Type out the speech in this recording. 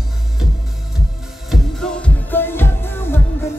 ก็ยังมันเป็น